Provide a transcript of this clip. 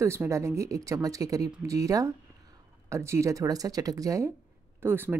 तो इसमें डालेंगे 1 चम्मच के करीब जीरा, और जीरा थोड़ा सा चटक जाए तो इसमें